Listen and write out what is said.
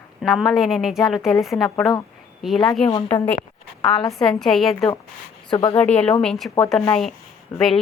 నమ్మలేని నిజాలు తెలిసినప్పుడు ఇలాగే ఉంటుంది. ఆలస్యం చెయ్యొద్దు, శుభగడియలు మించిపోతున్నాయి. వెళ్ళి.